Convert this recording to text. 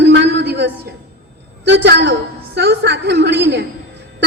સન્માનનો દિવસ છે, તો ચાલો સૌ સાથે મળીને.